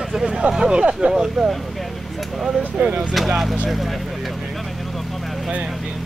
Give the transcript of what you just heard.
Az egy látas. Fejenként.